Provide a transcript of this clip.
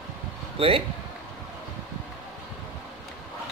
Play.